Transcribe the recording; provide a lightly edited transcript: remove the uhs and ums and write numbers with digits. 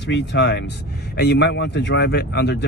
Three times, and you might want to drive it under